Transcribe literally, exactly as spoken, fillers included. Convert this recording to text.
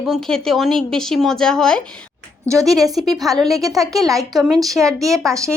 এবং খেতে অনেক বেশি মজা হয়। যদি রেসিপি ভালো লেগে থাকে, like, comment, share দিয়ে পাশে।